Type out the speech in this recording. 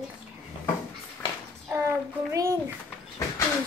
Green.